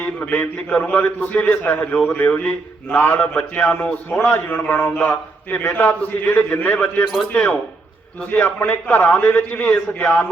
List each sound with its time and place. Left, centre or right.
0.0 s a man's voice: left
4.3 s a man's voice: left
8.2 s a man's voice: left